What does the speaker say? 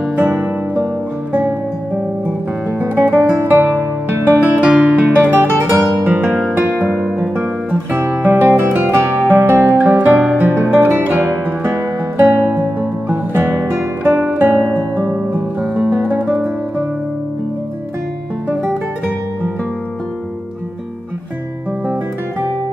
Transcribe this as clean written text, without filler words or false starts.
(no speech)